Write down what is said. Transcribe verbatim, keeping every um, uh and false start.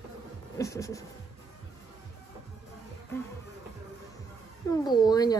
Боня.